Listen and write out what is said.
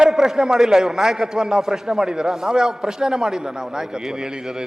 ಯಾರು ಪ್ರಶ್ನೆ ಮಾಡಿಲ್ಲ ಇವ್ರ ನಾಯಕತ್ವ. ನಾವು ಪ್ರಶ್ನೆ ಮಾಡಿದಾರ? ನಾವು ಯಾವ ಪ್ರಶ್ನೆನೇ ಮಾಡಿಲ್ಲ ನಾವು ನಾಯಕತ್ವ. ಏನ್ ಹೇಳಿದಾರೆ?